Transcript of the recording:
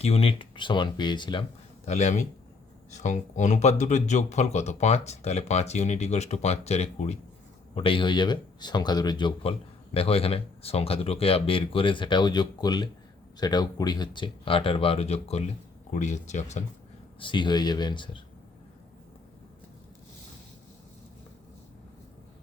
Unit সমান পেয়েছিলাম। তাহলে আমি অনুপাত দুটোর যোগফল কত? 5। তাহলে 5 unit equals to 5 4 20, ওটাই হয়ে যাবে সংখ্যা দুটোর যোগফল। দেখো এখানে সংখ্যা দুটোকে বের করে সেটাও যোগ করলে সেটাও 20 হচ্ছে, 8 আর 12 যোগ করলে 20 হচ্ছে, অপশান সি হয়ে যাবে অ্যান্সার।